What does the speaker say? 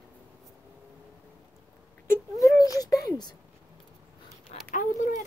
It literally just bends. I would literally have